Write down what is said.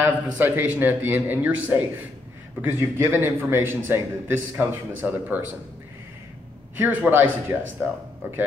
Have the citation at the end and you're safe because you've given information saying that this comes from this other person. Here's what I suggest though, okay?